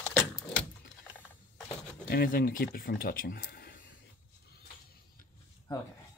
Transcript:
Anything to keep it from touching. Okay.